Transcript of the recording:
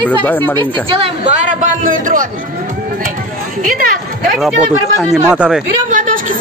Наблюдаем маленько. Сделаем барабанную дробь. Итак, давайте работают аниматоры. Берем ладошки.